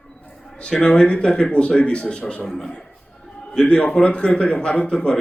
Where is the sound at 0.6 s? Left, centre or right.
Centre.